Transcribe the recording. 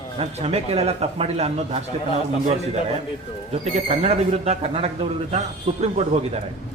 ನಾನು ಕ್ಷಮೆ ಕೇಳಲ್ಲ, ತಪ್ಪು ಮಾಡಿಲ್ಲ ಅನ್ನೋ ಧಾರ್ಷ್ಟ್ಯತನ ಅವರು ಮುಂದುವರಿಸಿದ್ದಾರೆ. ಜೊತೆಗೆ ಕನ್ನಡದ ವಿರುದ್ಧ, ಕರ್ನಾಟಕದವರ ವಿರುದ್ಧ ಸುಪ್ರೀಂ ಕೋರ್ಟ್ಗೆ ಹೋಗಿದ್ದಾರೆ.